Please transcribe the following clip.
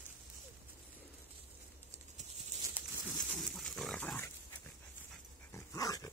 (no speech)